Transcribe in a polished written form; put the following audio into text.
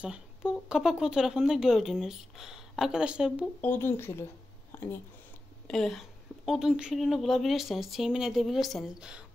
Bu kapak fotoğrafında gördüğünüz arkadaşlar, bu odun külü. Hani odun külünü bulabilirseniz, temin edebilirseniz.